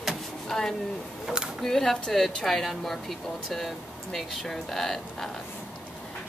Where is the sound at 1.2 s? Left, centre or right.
Centre.